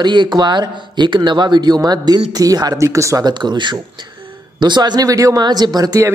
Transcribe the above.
ફરી એકવાર એક નવા વિડીયોમાં દિલથી હાર્દિક સ્વાગત કરું છું. દોસ્તો, આજની વિડીયોમાં જે ભરતી આવી